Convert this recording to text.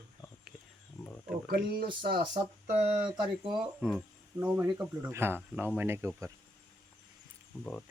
Okay, बहुत ही और कल 7 तारीख को 9 महीने कंप्लीट हो गए। हाँ, 9 महीने के ऊपर। बहुत।